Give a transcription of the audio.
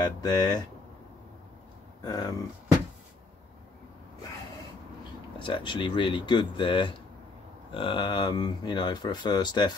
There. That's actually really good there, you know, for a first effort.